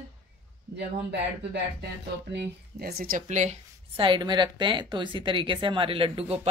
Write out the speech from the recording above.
जब हम बेड पे बैठते हैं तो अपनी जैसे चप्पलें साइड में रखते हैं, तो इसी तरीके से हमारे लड्डू गोपाल।